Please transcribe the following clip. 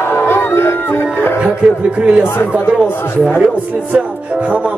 Окрепли крылья, сын подрос уже, орел с лица, а мама.